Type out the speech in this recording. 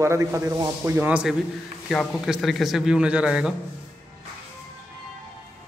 दोबारा दिखा दे रहा हूँ आपको यहाँ से भी कि आपको किस तरीके से व्यू नज़र आएगा।